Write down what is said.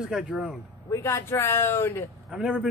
Just got droned. We got droned. I've never been.